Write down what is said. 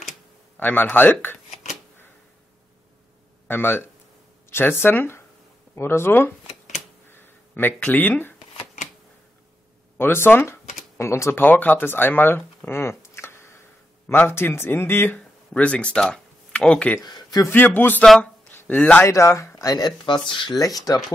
Einmal Hulk. Einmal Chessen oder so. McLean. Olson. Und unsere Powerkarte ist einmal Martins Indi, Rising Star. Okay, für 4 Booster leider ein etwas schlechter Pull.